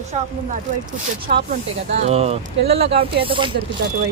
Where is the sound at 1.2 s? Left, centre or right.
Right.